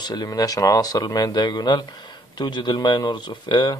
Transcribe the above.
Elimination عناصر ال main diagonal، توجد ال minors of A.